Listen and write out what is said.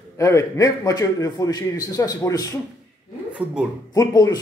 Evet. Ne maçı şeycisin sen, sporcususun? Futbol. Futbolcusun.